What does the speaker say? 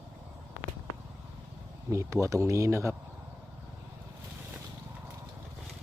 มีตัวตรงนี้นะครับ